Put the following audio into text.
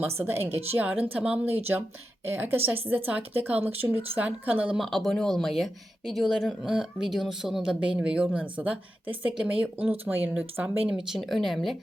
Olmazsa da en geç yarın tamamlayacağım. Arkadaşlar size takipte kalmak için lütfen kanalıma abone olmayı, videolarımı videonun sonunda beğeni ve yorumlarınızı da desteklemeyi unutmayın lütfen. Benim için önemli.